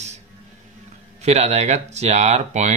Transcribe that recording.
फिर आ जाएगा 4.